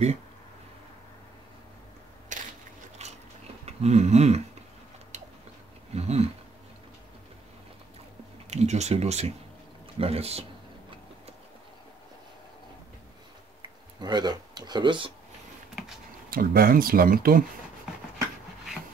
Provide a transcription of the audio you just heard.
Juicy Lucy nuggets. وهذا الخبز ال buns اللي عملته.